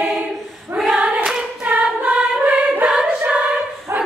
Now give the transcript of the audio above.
We're gonna hit that line, we're gonna shine. Our